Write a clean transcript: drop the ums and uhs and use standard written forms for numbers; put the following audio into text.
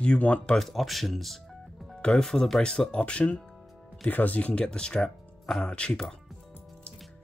You want both options, go for the bracelet option because you can get the strap cheaper.